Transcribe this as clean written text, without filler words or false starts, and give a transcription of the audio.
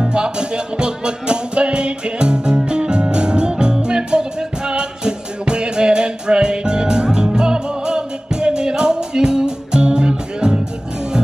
Papa never was much on thinking. Spent most of his time chasing women and drinking. Mama, I'm depending on you to tell me the truth.